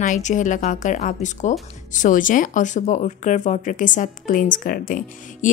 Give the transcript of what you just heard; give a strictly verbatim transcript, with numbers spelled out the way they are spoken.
Night जो है लगाकर आप इसको सो जाएं और सुबह उठकर वाटर के साथ क्लींस कर दें। ये।